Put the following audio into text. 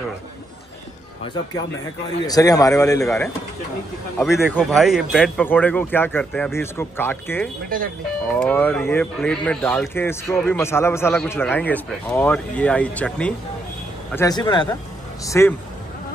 भाई साहब क्या महक आ रही है। सर ये हमारे वाले लगा रहे हैं। अभी देखो भाई ये ब्रेड पकौड़े को क्या करते हैं, अभी इसको काट के और ये प्लेट में डाल के इसको अभी मसाला वसाला कुछ लगाएंगे इस पे। और ये आई चटनी। अच्छा ऐसे ही बनाया था सेम।